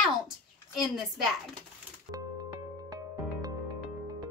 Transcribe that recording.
In this bag.